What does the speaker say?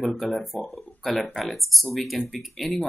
color for color palettes, so we can pick any one.